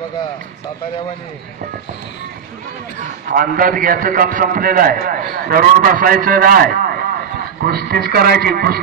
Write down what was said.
बघा साताऱ्यावानी. अंदाज घ्यायचं काम संपलेलं आहे. धरून बसायचं नाही, कुस्तीच करायची. कुस्ती.